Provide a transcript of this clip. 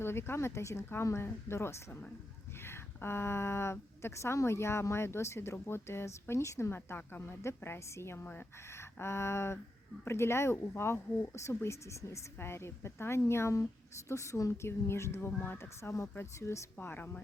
Чоловіками та жінками дорослими. Так само я маю досвід роботи з панічними атаками, депресіями, приділяю увагу особистісній сфері, питанням стосунків між двома, так само працюю з парами.